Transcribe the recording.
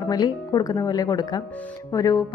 Normally കൊടുക്കുന്ന പോലെ കൊടുക്കാം. ഒരു